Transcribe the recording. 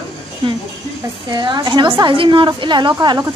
بس إحنا بس عايزين نعرف إيه العلاقة، علاقة.